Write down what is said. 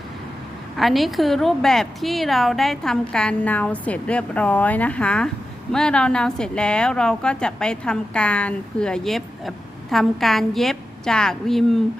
อันนี้คือรูปแบบที่เราได้ทำการเนาเสร็จเรียบร้อยนะคะ เมื่อเราเนาเสร็จแล้วเราก็จะไปทำการเผื่อเย็บ ทำการเย็บจากริม